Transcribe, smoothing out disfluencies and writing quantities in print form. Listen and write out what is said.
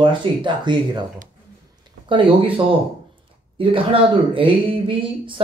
할 수 있다 그 얘기라고. 그러니까 여기서 이렇게 하나 둘 A, B,